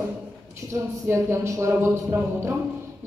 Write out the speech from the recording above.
В 14 лет я начала работать промоутером.